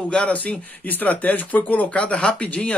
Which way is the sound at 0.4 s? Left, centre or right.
Left.